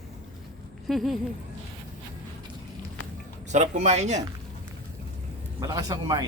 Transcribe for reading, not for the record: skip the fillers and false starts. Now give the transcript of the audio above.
Sarap kumain niya. Malakas ang kumain.